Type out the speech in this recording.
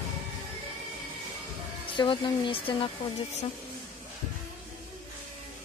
Все в одном месте находится.